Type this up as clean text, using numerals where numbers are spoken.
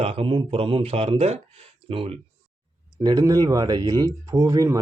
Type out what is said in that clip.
அகமும் புறமும் சார்ந்த நூல். நெடுநல்வாடையில் பூவின்.